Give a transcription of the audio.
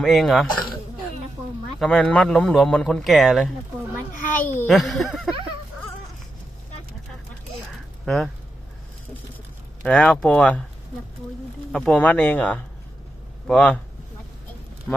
เองเหรอ นะโปมัด ทำไมมันมัดล้มหลวมเหมือนคนแก่เลย นะโปมัดให้ ฮะแล้วโปอ่ะ นะโปอยู่ด้วย เอาโปมัดเองเหรอโป มัดเอง